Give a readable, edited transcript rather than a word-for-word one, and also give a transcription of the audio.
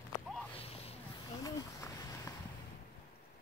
Oh no.